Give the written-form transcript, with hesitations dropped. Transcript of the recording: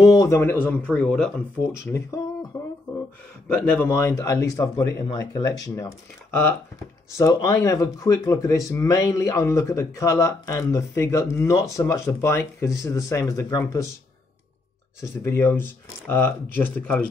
More than when it was on pre-order, unfortunately. But never mind, at least I've got it in my collection now. So I'm going to have a quick look at this. Mainly I'm going to look at the colour and the figure, not so much the bike, because this is the same as the Grumpus. Such the videos, just the colour is